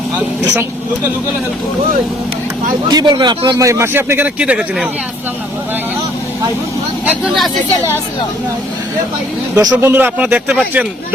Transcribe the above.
কি বলবেন আপনার মাসি, আপনি এখানে কি দেখেছেন? একজন আছে, ছেলে আসলো। দর্শক বন্ধুরা, আপনারা দেখতে পাচ্ছেন।